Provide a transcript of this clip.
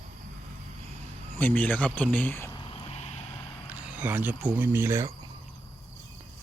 ไม่มีแล้วครับต้นนี้ หลานชมพูไม่มีแล้ว